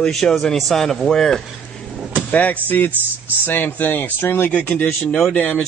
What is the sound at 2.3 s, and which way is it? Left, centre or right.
Speech, left.